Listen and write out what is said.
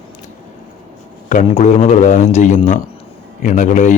കൺകുളിർമ പ്രദാനം ചെയ്യുന്ന ഇണകളെയും.